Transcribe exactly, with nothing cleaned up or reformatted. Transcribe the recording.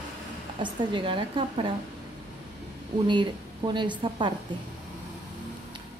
Hasta llegar acá para unir con esta parte.